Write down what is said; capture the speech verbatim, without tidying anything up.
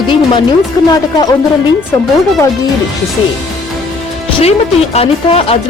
ನಿಮ್ಮ ನ್ಯೂಸ್ ಕರ್ನಾಟಕ ಒಂದರಲ್ಲಿ ಸಂಪೂರ್ಣವಾಗಿ ವೀಕ್ಷಿಸಿ. ಶ್ರೀಮತಿ ಅನಿತಾ.